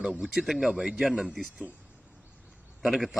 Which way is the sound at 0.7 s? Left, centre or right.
Right.